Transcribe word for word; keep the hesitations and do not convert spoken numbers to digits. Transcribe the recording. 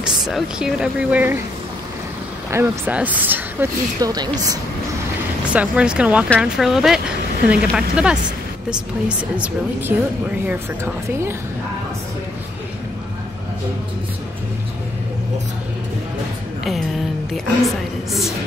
So cute everywhere. I'm obsessed with these buildings. So we're just gonna walk around for a little bit and then get back to the bus. This place is really cute. We're here for coffee. And the outside is